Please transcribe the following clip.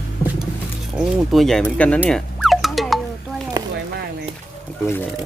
โอ้ตัวใหญ่เหมือนกันนะเนี่ย ตัวใหญ่อยู่ตัวใหญ่ สวยมากเลย ตัวใหญ่